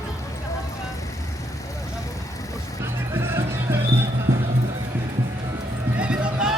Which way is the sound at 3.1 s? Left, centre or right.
Right.